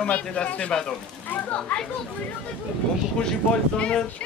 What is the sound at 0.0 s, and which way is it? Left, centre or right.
Speech, left.